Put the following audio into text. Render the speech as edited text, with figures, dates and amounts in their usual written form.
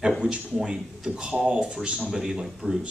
At which point the call for somebody like Bruce.